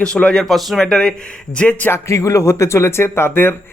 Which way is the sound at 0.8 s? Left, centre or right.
Centre.